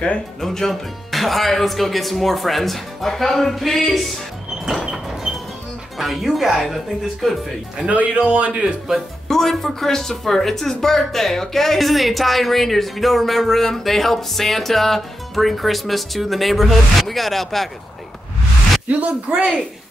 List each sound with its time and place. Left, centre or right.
0.4 s speech: centre
4.9 s a sound: centre
5.9 s speech: centre
7.8 s speech: right
9.3 s speech: centre
18.9 s speech: right